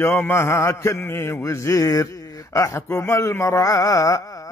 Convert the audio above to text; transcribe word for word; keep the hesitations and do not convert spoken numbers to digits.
يومها كني وزير أحكم المرعى.